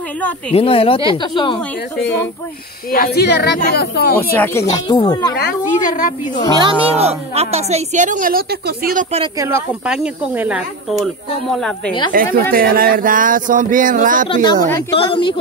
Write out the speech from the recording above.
Elotes. Dinos elotes. Estos son. Estos son, pues. Sí, así de rápido son. O sea que ya estuvo. Así de rápido. Mira, amigo, hasta se hicieron elotes cocidos para que lo acompañen con el atol. ¿Cómo la ves? Es que ustedes, la verdad, son bien rápidos. Todo, mijo.